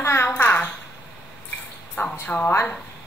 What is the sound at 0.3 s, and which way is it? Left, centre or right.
Babbling, left.